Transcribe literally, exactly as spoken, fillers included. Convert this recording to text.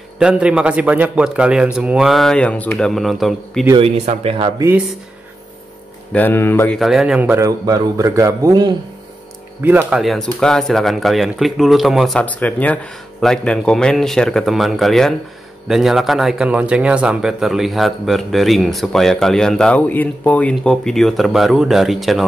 Dan terima kasih banyak buat kalian semua yang sudah menonton video ini sampai habis. Dan bagi kalian yang baru, baru bergabung, bila kalian suka silahkan kalian klik dulu tombol subscribe-nya, like dan komen, share ke teman kalian, dan nyalakan icon loncengnya sampai terlihat berdering supaya kalian tahu info-info video terbaru dari channel.